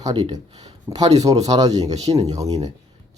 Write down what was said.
8이래. 8이 서로 사라지니까 C는 0이네.